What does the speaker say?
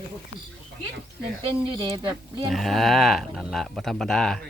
เล่นเป็นอยู่เด้แบบเรียน นั่นละบ่ธรรมดา